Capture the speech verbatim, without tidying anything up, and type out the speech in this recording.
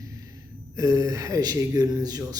Ee, her şey gönlünüzce olsun.